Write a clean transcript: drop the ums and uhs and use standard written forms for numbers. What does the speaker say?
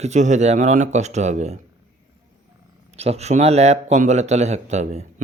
কিছু হয়ে যায় আমার অনেক কষ্ট হবে। সবসময় ল্যাপ কম্বলের তলে থাকতে হবে।